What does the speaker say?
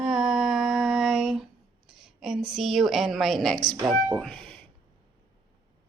Bye! And see you in my next vlog po.